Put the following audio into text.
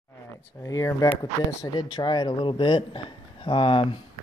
Alright, so here I'm back with this. I did try it a little bit.